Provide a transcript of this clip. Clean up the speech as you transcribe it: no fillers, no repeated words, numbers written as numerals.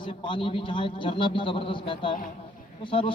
से पानी भी, जहाँ एक झरना भी ज़बरदस्त बहता है। तो सर।